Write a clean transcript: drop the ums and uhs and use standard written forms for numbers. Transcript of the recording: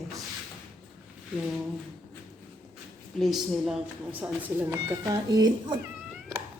Yung place nila kung saan sila magkakain.